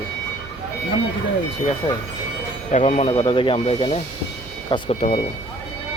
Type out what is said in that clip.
ঠিক আছে, এখন মনে করো যে আমরা এখানে কাজ করতে পারবো।